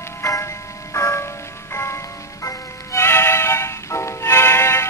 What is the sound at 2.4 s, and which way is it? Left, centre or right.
Music, left.